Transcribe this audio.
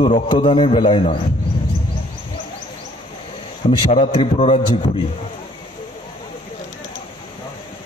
রক্তদানের বেলায় নয়, আমি সারা ত্রিপুরা রাজ্যে ঘুরি।